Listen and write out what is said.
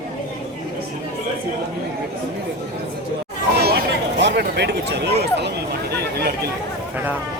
Corporator బయటకు వచ్చారు, స్థలం మాట్లాడి.